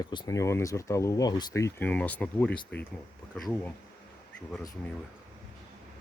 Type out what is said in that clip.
Якось на нього не звертали увагу. Стоїть він у нас на дворі, стоїть, ну, покажу вам, щоб ви розуміли.